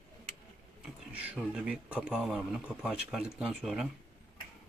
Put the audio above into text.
Bakın şurada bir kapağı var bunun. Kapağı çıkardıktan sonra.